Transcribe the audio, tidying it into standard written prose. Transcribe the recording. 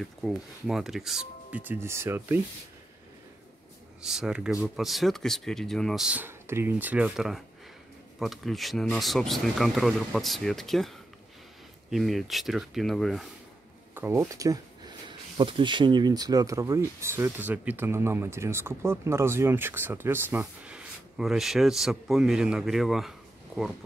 Deepcool Matrix 50 с RGB подсветкой. Спереди у нас три вентилятора, подключены на собственный контроллер подсветки. Имеет четырехпиновые колодки подключения вентиляторов, и все это запитано на материнскую плату на разъемчик, соответственно, вращается по мере нагрева корпуса.